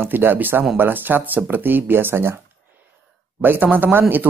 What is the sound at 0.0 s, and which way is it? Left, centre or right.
Speech, right.